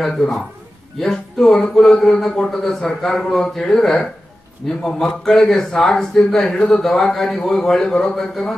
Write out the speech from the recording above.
ಹೇಳ್ತೀವಿ ನಾವು. ಎಷ್ಟು ಅನುಕೂಲತೆಗಳನ್ನ ಕೊಟ್ಟದ ಸರ್ಕಾರಗಳು ಅಂತ ಹೇಳಿದ್ರೆ, ನಿಮ್ಮ ಮಕ್ಕಳಿಗೆ ಸಾಗಿಸದಿಂದ ಹಿಡಿದು ದವಾಖಾನಿಗೆ ಹೋಗಿ ಹೊಳ್ಳಿ ಬರೋ ತನಕ.